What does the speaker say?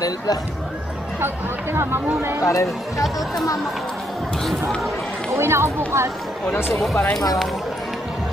Shout out kay mama mo rin. Pare. Shout out sa mama ko. Uwi na ako bukas. Unang subo para kay mama mo.